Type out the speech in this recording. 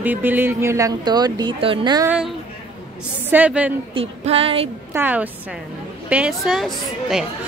Bibili nyo lang to dito ng 75,000 pesos.